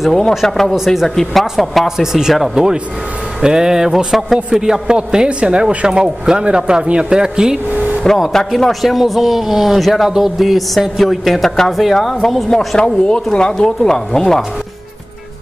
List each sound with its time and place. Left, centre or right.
0.0 s speech: centre
0.7 s speech: centre
1.0 s a man's voice: centre
7.7 s a sound: right
8.5 s speech: centre